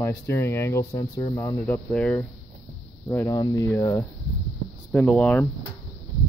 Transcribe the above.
My steering angle sensor mounted up there right on the spindle arm.